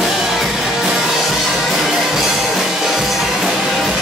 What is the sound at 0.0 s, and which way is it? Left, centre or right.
Music, centre.